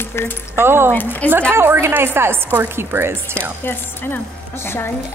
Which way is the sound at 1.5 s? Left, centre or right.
Right.